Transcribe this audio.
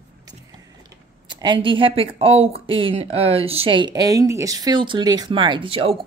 En die heb ik ook in C1. Die is veel te licht, maar die is ook